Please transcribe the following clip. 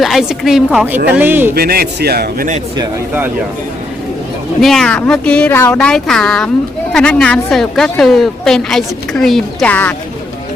ไอศครีมของอิตาลี Venezia, Venezia, Italia. เนี่ยเมื่อกี้เราได้ถามพนักงานเสิร์ฟก็คือเป็นไอศครีมจาก